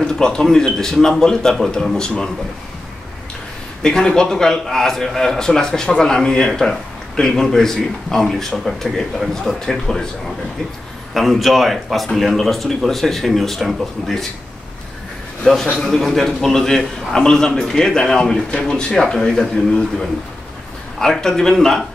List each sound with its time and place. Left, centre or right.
0.0 s a man's voice: centre
3.8 s a man's voice: centre
11.1 s speech: centre
15.5 s a man's voice: centre
15.8 s a man's voice: centre